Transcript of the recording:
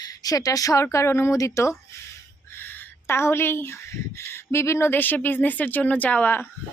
সেটা সরকার অনুমোদিত, তাহলেই বিভিন্ন দেশে বিজনেসের জন্য যাওয়া।